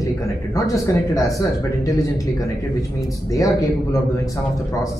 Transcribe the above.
Connected, not just connected as such, but intelligently connected, which means they are capable of doing some of the processes.